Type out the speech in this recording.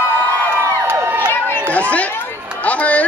That's it. I heard.